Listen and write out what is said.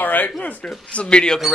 All right. That's good. It's a mediocre.